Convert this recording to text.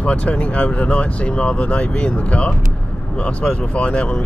By turning over to Nightscene rather than AV in the car. I suppose we'll find out when we